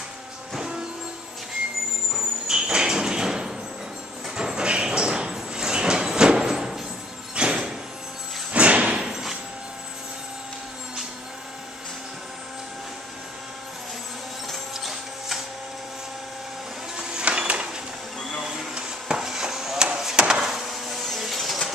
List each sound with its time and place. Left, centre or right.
0.6 s vehicle: centre
2.4 s sliding door: centre
4.4 s a sound: centre
8.5 s slam: right
14.5 s printer: centre
16.9 s printer: centre
17.2 s music: right
18.4 s printer: centre
18.8 s a sound: centre
19.8 s chop: centre
20.4 s a sound: centre
21.1 s printer: centre